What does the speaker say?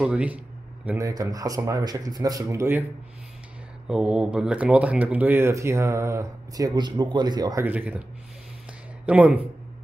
السوداء دي، لأن كان حصل معايا مشاكل في نفس البندقية، لكن واضح ان البندقية فيها جزء low quality أو حاجة زي كده. المهم.